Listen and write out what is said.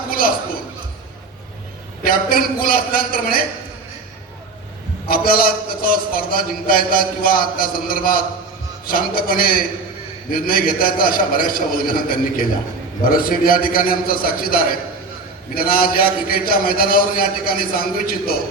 Cool असतो. Captain cool असल्यानंतर म्हणे आपल्याला त्याचा स्पर्धा जिंकता येतात किंवा त्या संदर्भात शांतपणे निर्णय घेता येतात, अशा बऱ्याचशा उलगडा त्यांनी केल्या. भरत शेठ या ठिकाणी आमचा साक्षीदार आहे. मी त्यांना आज या क्रिकेटच्या मैदानावरून या ठिकाणी सांगू इच्छितो.